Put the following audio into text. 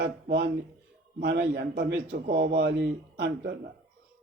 త్వాన్ని మనం ఎంత మెచ్చుకోవాలి అంటున్నారు.